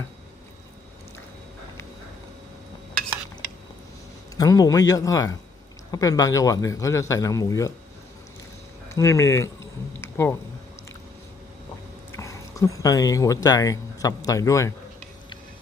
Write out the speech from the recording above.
หนังหมูไม่เยอะเท่าไหร่ถ้าเป็นบางจังหวัดเนี่ยเขาจะใส่หนังหมูเยอะ นี่มี พวก เครื่องในหัวใจสับใส่ด้วย